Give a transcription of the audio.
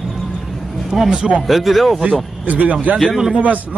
¿Cómo me subo? ¿Es video o foto? Sí, es video. Ya no lo muevas. No.